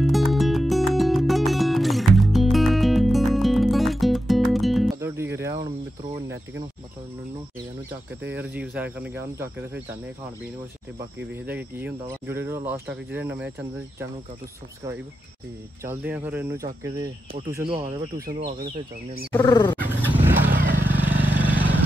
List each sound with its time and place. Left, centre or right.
0.0 s music: centre
5.0 s music: centre
6.2 s a sound: centre
8.3 s speech: centre
11.3 s speech: centre
15.8 s speech: centre
19.4 s roaring cats: centre
19.8 s vehicle: centre
20.5 s vehicle: right
20.8 s vehicle: centre